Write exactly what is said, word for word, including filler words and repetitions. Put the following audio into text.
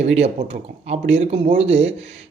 Video போட்டிருக்கோம். அப்படி இருக்கும்பொழுது.